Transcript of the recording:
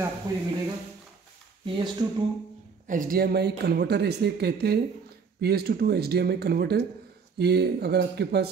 आपको ये मिलेगा PS2 to HDMI converter, इसे कहते हैं PS2 to HDMI converter. ये अगर आपके पास।